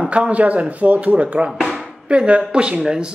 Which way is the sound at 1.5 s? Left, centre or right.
Centre.